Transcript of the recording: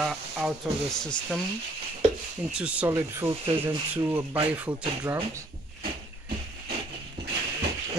Out of the system into solid filters and to biofilter drums.